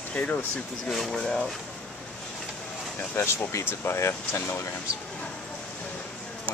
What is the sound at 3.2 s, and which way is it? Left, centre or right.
Speech, left.